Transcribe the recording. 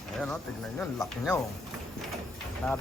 Ayan oh, tignan nyo, laki niya oh.